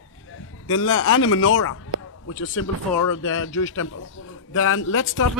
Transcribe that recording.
Then and a menorah, which is symbol for the Jewish temple. Then let's start.